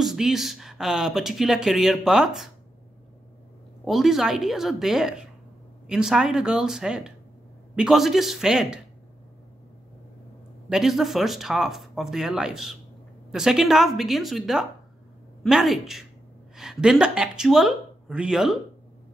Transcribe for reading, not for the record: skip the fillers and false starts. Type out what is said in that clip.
This particular career path. All these ideas are there inside a girl's head because it is fed. That is the first half of their lives. The second half begins with the marriage. Then the actual, real